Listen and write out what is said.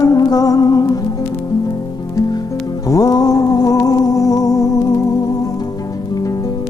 건. 오.